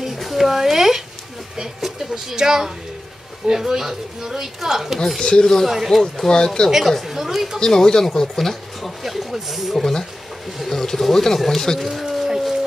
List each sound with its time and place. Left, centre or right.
0.0 s a sound: centre
1.8 s speech: centre
5.2 s speech: left
5.9 s speech: centre
6.2 s speech: left
7.0 s speech: centre
7.6 s speech: left
9.0 s speech: centre
9.8 s speech: centre
11.8 s a sound: centre